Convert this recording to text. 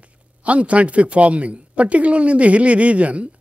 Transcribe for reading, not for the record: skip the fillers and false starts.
Unscientific farming, particularly in the hilly region.